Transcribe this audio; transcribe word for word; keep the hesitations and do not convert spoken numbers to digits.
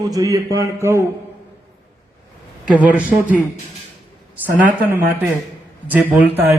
જોઈએ, પણ કહું કે વર્ષોથી સનાતન માટે જે બોલતા.